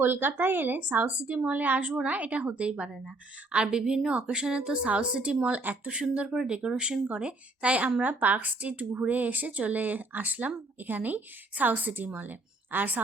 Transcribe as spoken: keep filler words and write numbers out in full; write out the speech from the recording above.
কলকাতায় এলে south city মলে আসবো না, এটা হতেই পারে না। আর বিভিন্ন অকেশনে তো সাউথ সিটি মল এত সুন্দর করে ডেকোরেশন করে, তাই আমরা পার্ক স্ট্রিট ঘুরে এসে চলে আসলাম এখানেই সাউথ সিটি মলে। আর।